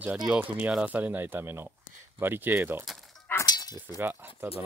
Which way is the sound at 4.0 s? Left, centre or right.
Right.